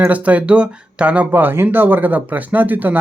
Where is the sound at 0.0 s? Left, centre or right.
Centre.